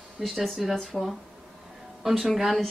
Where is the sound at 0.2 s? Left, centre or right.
Centre.